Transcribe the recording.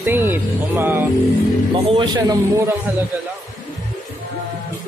O makuha siya ng murang halaga lang.